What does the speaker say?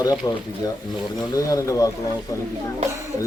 പ്രവർത്തിക്കുക എന്ന് പറഞ്ഞുകൊണ്ട് ഞാൻ എന്റെ വാക്കുകൾ അവസാനിപ്പിക്കുന്നു.